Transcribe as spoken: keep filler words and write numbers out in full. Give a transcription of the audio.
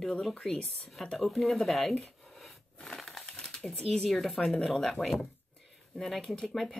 Do a little crease at the opening of the bag. It's easier to find the middle that way. And then I can take my pen.